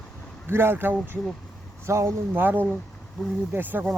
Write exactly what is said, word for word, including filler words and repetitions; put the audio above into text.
Gürel Tavukçuluk. Sağ olun, var olun. Bugün destek olan.